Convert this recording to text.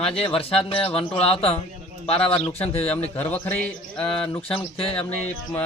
આજે વરસાદને વંટોળ આવતા પારાવાર નુકસાન થયું. એમની ઘરવખરી નુકસાન છે, એમની.